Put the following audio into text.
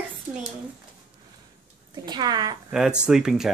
Name. The cat. That's Sleeping Cat.